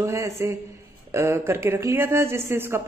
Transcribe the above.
है ऐसे करके रख लिया था, जिससे इसका।